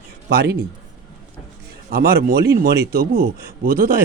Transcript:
পারিনি। আমার মলিন মনে তবুও বোধোদয়।